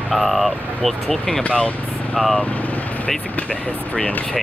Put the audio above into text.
Was talking about basically the history and change.